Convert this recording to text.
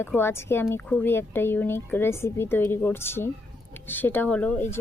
দেখো, আজকে আমি খুবই একটা ইউনিক রেসিপি তৈরি করছি। সেটা হলো এই যে।